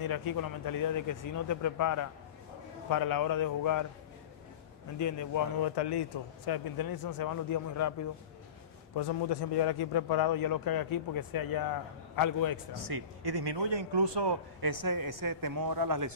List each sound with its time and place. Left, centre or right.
0.0 s a man's voice: left
4.9 s speech: left
5.6 s a man's voice: left
8.9 s a man's voice: left
12.7 s speech: right